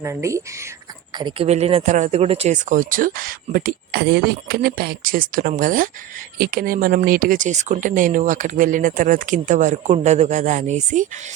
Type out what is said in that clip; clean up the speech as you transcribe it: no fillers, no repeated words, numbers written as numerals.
అండి. అక్కడికి వెళ్ళిన తర్వాత కూడా చేసుకోవచ్చు. బట్ అదేదో ఇక్కడనే ప్యాక్ చేస్తున్నాం కదా, ఇక్కడనే మనం నీట్గా చేసుకుంటే నేను అక్కడికి వెళ్ళిన తర్వాత ఇంత వర్క్ ఉండదు కదా అనేసి.